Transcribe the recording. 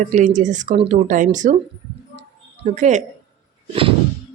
Clean చేసేసుకొని 2 times. Okay.